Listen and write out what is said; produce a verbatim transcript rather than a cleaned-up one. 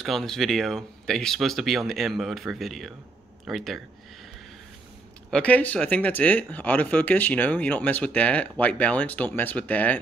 On this video that you're supposed to be on the M mode for video right there. Okay, so I think that's it. Autofocus, you know, you don't mess with that. White balance, don't mess with that.